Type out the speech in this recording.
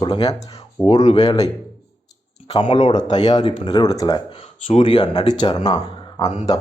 சொல்லுங்கள். ஒருவேளை கமலோட தயாரிப்பு நிறுவனத்தில் சூர்யா நடித்தாருன்னா அந்த